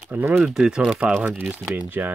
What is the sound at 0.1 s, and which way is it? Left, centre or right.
Speech, right.